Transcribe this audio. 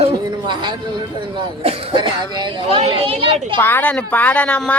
పాడని పాడనమ్మా.